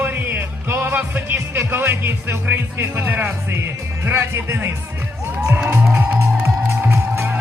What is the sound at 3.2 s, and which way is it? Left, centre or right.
Speech, right.